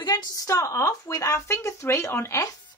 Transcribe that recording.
We're going to start off with our finger 3 on F.